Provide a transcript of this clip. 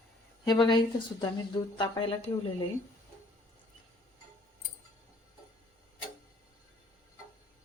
हे बघा, इथं सुद्धा मी दूध तापायला ठेवलेलं आहे.